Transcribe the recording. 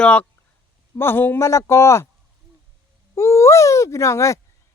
ดอก มะฮุงมะละกอ อุ้ยพี่น้องเอ้ย